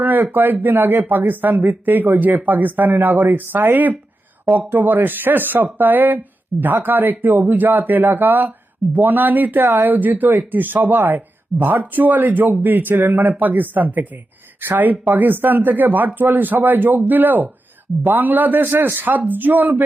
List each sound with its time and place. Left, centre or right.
0.0 s speech: right